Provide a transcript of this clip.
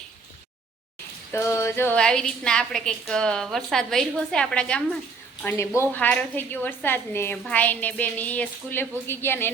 તો જો આવી રીતના આપણે કંઈક વરસાદ વહી છે આપણા ગામમાં અને બહુ સારો થઈ ગયો વરસાદ ને ભાઈ ને બેન એ સ્કૂલે પૂગી ગયા ને.